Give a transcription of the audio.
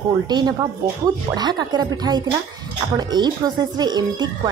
ଓଲଟେଇ ନେବା। ବହୁତ ବଢ଼ିଆ କାକେରା ପିଠା ହେଇଥିଲା। ଆପଣ ଏଇ ପ୍ରୋସେସ୍ରେ ଏମିତି।